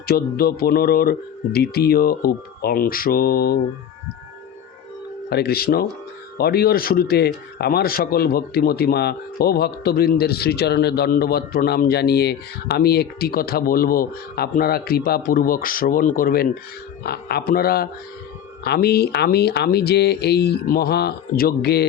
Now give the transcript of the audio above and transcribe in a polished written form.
14-15-র দ্বিতীয় অংশ। হরে কৃষ্ণ। অডিওর শুরুতে আমার সকল ভক্তিমতী মা ও ভক্তবৃন্দের শ্রীচরণে দণ্ডবত প্রণাম জানিয়ে আমি একটি কথা বলবো, আপনারা কৃপাপূর্বক শ্রবণ করবেন। আপনারা আমি আমি আমি যে এই মহাযজ্ঞে।